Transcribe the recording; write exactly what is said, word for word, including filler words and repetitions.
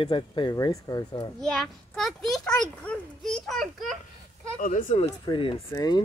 Kids like to play with race cars, huh? Yeah, cause these are good. These are good. Cause Oh, this one looks pretty insane.